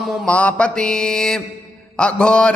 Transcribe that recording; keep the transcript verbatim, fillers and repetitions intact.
Umapati. Aghora.